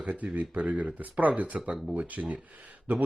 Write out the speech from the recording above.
Хотів її перевірити, справді це так було чи ні.